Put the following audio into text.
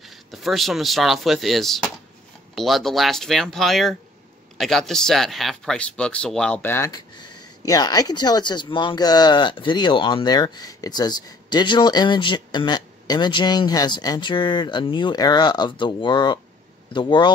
The first one to start off with is Blood the Last Vampire. I got this at Half Price Books a while back. Yeah, I can tell it says manga video on there. It says, digital imaging has entered a new era of the world.